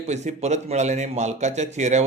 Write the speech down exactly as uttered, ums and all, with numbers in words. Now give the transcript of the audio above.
पैसे परत मिळाल्याने मालकाच्या चेहऱ्यावर.